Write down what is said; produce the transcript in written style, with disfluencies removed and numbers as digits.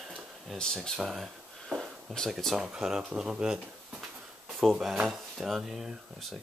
It is 6'5". Looks like it's all cut up a little bit. Full bath down here. Looks like.